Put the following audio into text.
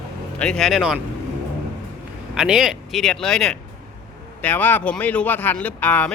อันนี้แท้แน่นอน อันนี้ทีเด็ดเลยเนี่ย แต่ว่าผมไม่รู้ว่าทันหรือไม่